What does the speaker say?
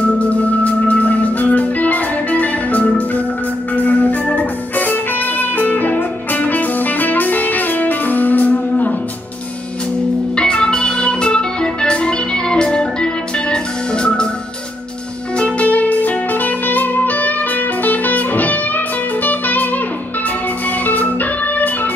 (no speech)